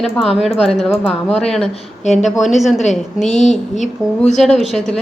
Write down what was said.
ഭാമയോട് പറയുന്നുണ്ട്. അപ്പോൾ ഭാമ പറയാണ്, എന്റെ പൊന്നു ചന്ദ്രേ, നീ ഈ പൂജയുടെ വിഷയത്തിൽ